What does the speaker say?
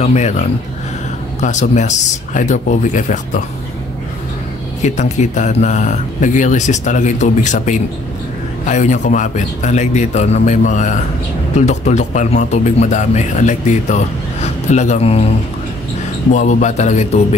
Meron. Kaso mas hydrophobic effect to. Kitang-kita na nag-resist talaga yung tubig sa paint. Ayaw niyang kumapit. Unlike dito na may mga tuldok-tuldok pa ng mga tubig madami. Unlike dito, talagang bumababa talaga yung tubig.